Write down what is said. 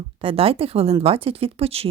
та дайте хвилин 20 відпочити.